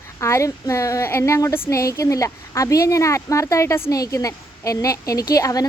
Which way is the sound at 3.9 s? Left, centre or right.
Left.